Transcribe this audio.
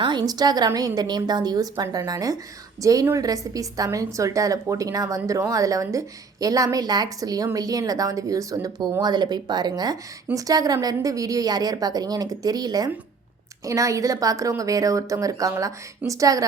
இன்ஸ்டாகிராம்லேயும் இந்த நேம் தான் வந்து யூஸ் பண்ணுறேன் நான். ஜெய்னுல் ரெசிபிஸ் தமிழ்னு சொல்லிட்டு அதில் போட்டிங்கன்னா வந்துடும். அதில் வந்து எல்லாமே லேக்ஸ்லேயும் மில்லியனில் தான் வந்து வியூஸ் வந்து போகும். அதில் போய் பாருங்கள். இன்ஸ்டாகிராம்லேருந்து வீடியோ யார் யார் பார்க்குறீங்க எனக்கு தெரியல. ஏன்னா இதில் பார்க்குறவங்க வேறு ஒருத்தவங்க இருக்காங்களா இன்ஸ்டாகிராம்.